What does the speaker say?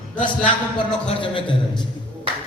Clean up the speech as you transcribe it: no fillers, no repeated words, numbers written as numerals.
10 લાખ ઉપરનો ખર્ચ અમે કરેલ છે.